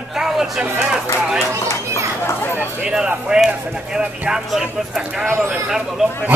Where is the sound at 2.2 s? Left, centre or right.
Left.